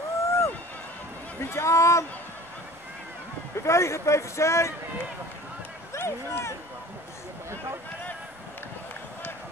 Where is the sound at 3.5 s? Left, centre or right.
Left.